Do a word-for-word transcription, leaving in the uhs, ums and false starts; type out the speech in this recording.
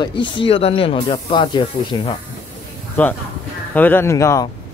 一 C 二单念头加八节复兴号，算，台北站停靠。